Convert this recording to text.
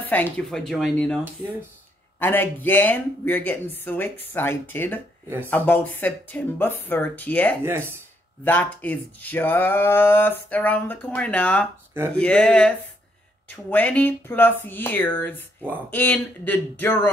Thank you for joining us. Yes. And again, we are getting so excited about September 30th. Yes. That is just around the corner. Yes. 20 plus years in the Durham.